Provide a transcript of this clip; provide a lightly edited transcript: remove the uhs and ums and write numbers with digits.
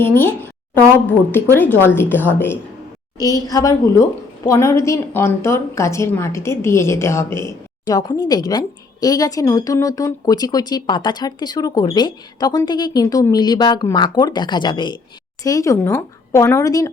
নিয়ে টব ভর্তি করে জল দিতে হবে। এই খাবারগুলো 15 দিন অন্তর গাছের মাটিতে দিয়ে যেতে হবে। যখনই দেখবেন এই গাছে নতুন নতুন কচি কচি পাতা ছাড়তে শুরু করবে, তখন থেকে কিন্তু মিলিবাগ মাকড় দেখা যাবে। সেই জন্য 15 দিন।